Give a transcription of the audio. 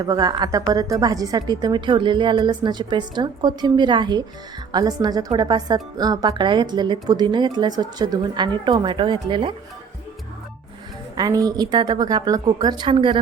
बघा, आता परत भाजीसाठी इथं मी ठेवलेली आलं लसणाची पेस्ट, कोथिंबीर आहे, लसणाच्या थोड्या 5-7 पाकळ्या घेतलेल्या आहेत, पुदिना घेतला आहे स्वच्छ धुवून आणि टोमॅटो घेतलेला आहे. आणि इथं आता बघा आपलं कुकर छान गरम.